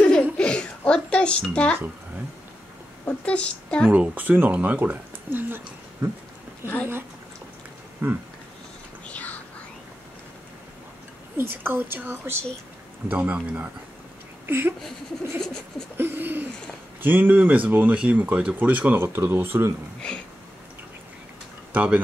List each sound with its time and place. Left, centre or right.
0.0 s a sound: centre
1.5 s a woman's voice: centre
3.1 s a woman's voice: centre
3.9 s speech: right
6.0 s speech: right
6.6 s speech: right
8.0 s speech: right
9.0 s a sound: centre
11.3 s speech: right
13.1 s speech: centre
14.4 s a sound: right
16.0 s speech: right
21.7 s speech: centre